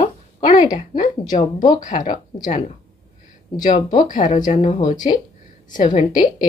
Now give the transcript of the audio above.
କ'ଣ ଏଇଟା ନା ଯବକ୍ଷାରଜାନ। ଯବକ୍ଷାରଜାନ ହେଉଛି 78।